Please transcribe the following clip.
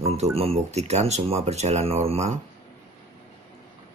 Untuk membuktikan semua berjalan normal.